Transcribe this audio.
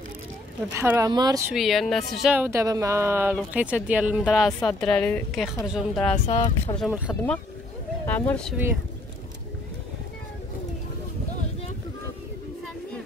البحر عمار شوية، الناس جاو دابا مع الوقيته ديال المدرسة، الدراري كيخرجوا من المدرسة، كيخرجوا من الخدمة، عمر شوية.